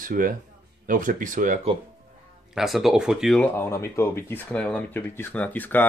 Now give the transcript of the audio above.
Nebo přepisuje jako, já jsem to ofotil a ona mi to vytiskne na tiskárně.